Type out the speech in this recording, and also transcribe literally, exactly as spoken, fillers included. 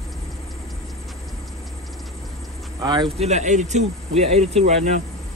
All right, we're still at eighty-two. We at eighty-two right now.